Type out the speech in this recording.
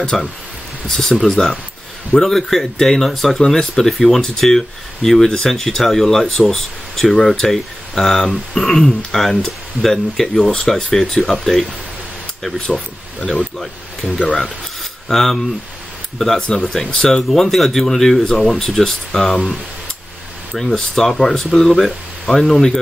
Time. It's as simple as that. We're not going to create a day-night cycle on this, but if you wanted to, you would essentially tell your light source to rotate and then get your skysphere to update every so often, and it would like can go around. But that's another thing. So the one thing I do want to do is I want to just bring the star brightness up a little bit. I normally go